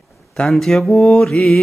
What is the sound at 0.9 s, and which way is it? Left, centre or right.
Mantra, centre.